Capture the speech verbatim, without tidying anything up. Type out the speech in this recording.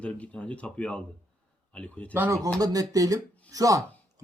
Gitmeden önce tapuyu aldı. Ali Koç'a teslim etti. Ben o konuda net değilim. Şu an.